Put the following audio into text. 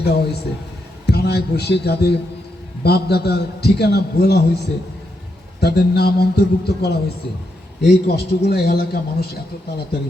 দেওয়া হয়েছে, থানায় বসে যাদের বাপদাদার ঠিকানা বলা হয়েছে তাদের নাম অন্তর্ভুক্ত করা হয়েছে। এই কষ্টগুলো এলাকা মানুষ এত তাড়াতাড়ি।